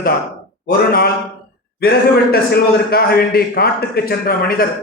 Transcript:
ஒரு நாள் விறகு வெட்ட செல்வதற்காக வேண்டி காட்டுக்கு சென்ற மனிதர்.